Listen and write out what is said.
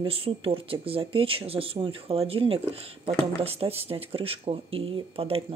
Тортик запечь, засунуть в холодильник, потом достать, снять крышку и подать на